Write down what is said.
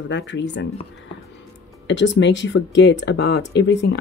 Of that reason. It just makes you forget about everything.